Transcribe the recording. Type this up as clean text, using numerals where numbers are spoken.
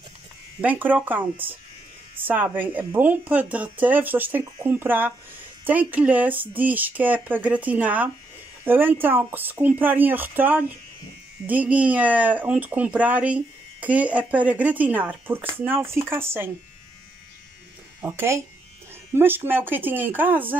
Bem crocante. Sabem, é bom para derreter, vocês têm que comprar. Tem que ler se diz que é para gratinar. Ou então, se comprarem a retalho, digam onde comprarem que é para gratinar, porque senão fica assim. Ok? Mas como é o que eu tinha em casa,